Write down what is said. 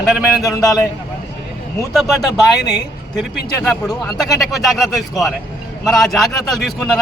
Under manager ఉండాలి. మూతపడ్డ బావిని తెరిపించేటప్పుడు అంతకంటే ఎక్కువ జాగ్రత్త తీసుకోవాలి. మరి ఆ జాగ్రత్తలు తీసుకున్నారా?